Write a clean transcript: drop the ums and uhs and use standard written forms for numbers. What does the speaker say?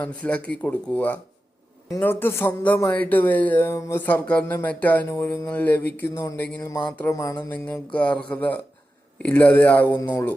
മനസ്സിലാക്കി കൊടുക്കുക. നിങ്ങൾക്ക് സ്വന്തമായിട്ട് സർക്കാരിന്റെ മറ്റ് ആനുകൂല്യങ്ങൾ ലഭിക്കുന്നുണ്ടെങ്കിൽ മാത്രമാണ് നിങ്ങൾക്ക് അർഹത ഇല്ലാതെ ആകുന്നുള്ളൂ.